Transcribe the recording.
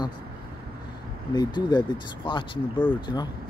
When they do that, they're just watching the birds, you know.